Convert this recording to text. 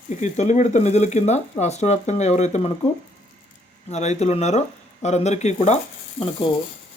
ఇక ఈ తొలి విడత నిధుల కింద రాష్ట్ర వ్యాప్తంగా ఎవరైతే మనకు రైతులు ఉన్నారో వారందరికీ కూడా మనకు.